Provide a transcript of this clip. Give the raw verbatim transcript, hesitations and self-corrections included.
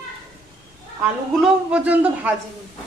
আলুগুলো পর্যন্ত ভাজিনি।